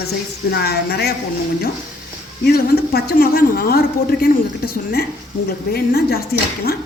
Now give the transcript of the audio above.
Size நான் நிறையா போடணும் கொஞ்சம். இதில் வந்து பச்சை மிளகா நான் 6 போட்டிருக்கேன்னு உங்ககிட்ட சொன்னேன். உங்களுக்கு வேணும்னா ஜாஸ்தியாக வைக்கலாம்.